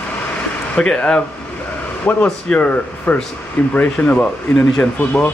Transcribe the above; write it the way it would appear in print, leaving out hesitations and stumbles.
Okay, what was your first impression about Indonesian football?